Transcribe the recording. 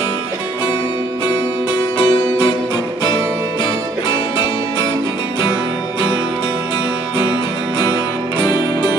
(no speech)